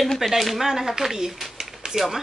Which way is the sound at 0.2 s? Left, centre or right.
Centre.